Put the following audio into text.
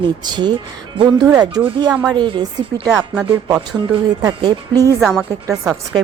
নিচ্ছি। বন্ধুরা, যদি আমার এই রেসিপিটা আপনাদের পছন্দ হয়ে থাকে, প্লিজ আমাকে একটা সাবস্ক্রাইব।